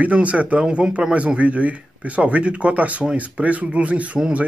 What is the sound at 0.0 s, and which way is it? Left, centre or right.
Speech, right.